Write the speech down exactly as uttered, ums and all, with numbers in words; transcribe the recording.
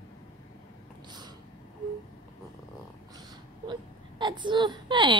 That's hey.